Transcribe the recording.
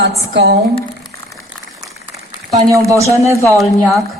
Panią Bożenę Wolniak.